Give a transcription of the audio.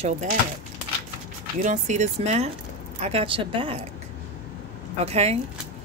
Your back. You don't see this map? I got your back. Okay?